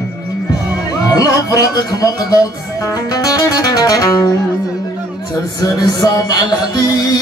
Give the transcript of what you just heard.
على فراقك ما قدرت تنساني صامع الحديد.